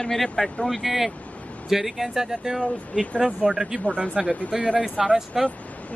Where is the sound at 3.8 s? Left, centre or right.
Left.